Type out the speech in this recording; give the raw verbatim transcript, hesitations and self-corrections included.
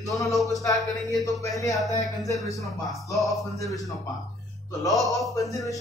दोनों लॉ को स्टार्ट करेंगे तो पहले आता है conservation of mass, law of conservation of mass. तो law of conservation.